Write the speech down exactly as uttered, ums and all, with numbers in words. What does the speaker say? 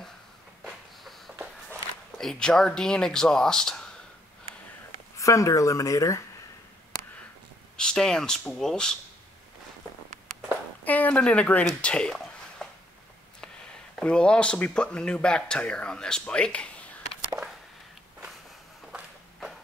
A Jardine exhaust, fender eliminator, stand spools, and an integrated tail. We will also be putting a new back tire on this bike.